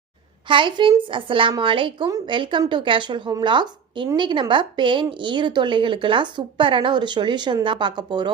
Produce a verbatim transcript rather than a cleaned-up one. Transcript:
Hi friends, அஸ்ஸலாமு அலைக்கும். Welcome to Casual Home Vlogs. இன்றைக்கி நம்ம பேன் ஈறு தொல்லைகளுக்கெல்லாம் சூப்பரான ஒரு சொல்யூஷன் தான் பார்க்க போகிறோம்.